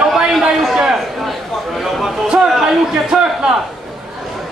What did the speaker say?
Jobba in där, Jocke! Törtla, Jocke, törtla!